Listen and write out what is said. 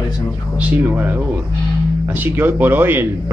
Aparecen otras cosas. Sin lugar a dudas. Así que hoy por hoy el